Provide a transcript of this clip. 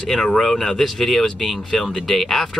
In a row. Now this video is being filmed the day after.